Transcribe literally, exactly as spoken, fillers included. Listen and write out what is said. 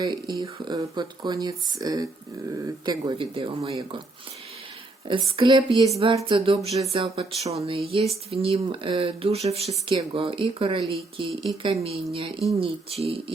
Ich pod koniec tego wideo mojego. Sklep jest bardzo dobrze zaopatrzony, jest w nim dużo wszystkiego, i koraliki, i kamienia, i nici.